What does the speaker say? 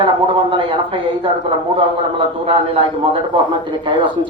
385 అడుగుల 3 అంగుళముల దూరాన్ని లాగి మొదటి బహుమతిని కైవసం.